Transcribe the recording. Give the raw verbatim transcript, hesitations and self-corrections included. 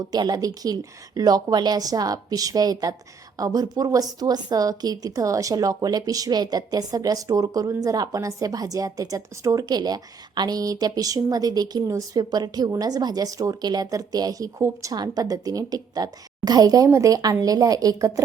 त्याला देखील लॉकवाल्या अशा पिशव्या येतात. भरपूर वस्तू असं की तिथं अशा लॉकवाल्या पिशव्या येतात, त्या सगळ्या स्टोअर करून जर आपण असे भाज्या त्याच्यात स्टोअर केल्या आणि त्या पिशवींमध्ये देखील न्यूजपेपर ठेवूनच भाज्या स्टोअर केल्या तर त्याही खूप छान पद्धतीने टिकतात. घाईघाईमध्ये आणलेल्या एकत्र.